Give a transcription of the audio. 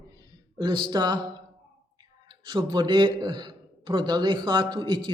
Листа, щоб вони продали хату і ті.